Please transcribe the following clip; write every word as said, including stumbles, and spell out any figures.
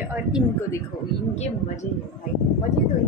और इनको देखो, इनके मजे हैं भाई, मजे तो।